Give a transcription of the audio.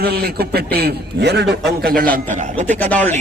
ಕುಪ್ಪೆಟ್ಟಿ 2 ಅಂಕಗಳ ಅಂತರ. ಋತಿಕ ದಾಳಿ.